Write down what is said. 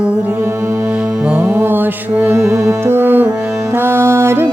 বসন্ত তার।